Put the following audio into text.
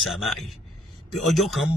Sama'i, pé ọjọ́ kan.